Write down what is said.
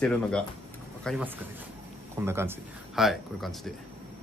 てるのが分かりますかね。こんな感じ。はい、こういう感じで。